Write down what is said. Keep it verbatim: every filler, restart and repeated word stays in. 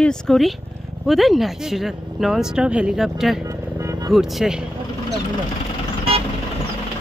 Use করি, ওদের natural. Non stop helicopter ঘুরছে।